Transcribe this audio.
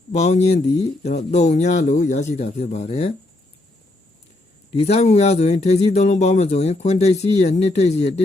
ပေါင်းခြင်းသည်ကျွန်တော်3ညလို့ရရှိတာဖြစ်ပါတယ်။ဒီဆိုင်မှုရဆိုရင်ထိပ်စီးသုံးလုံးပေါင်းမယ်ဆိုရင်ခွန်ထိပ်စီးရဲ့2ထိပ်စီးရဲ့1။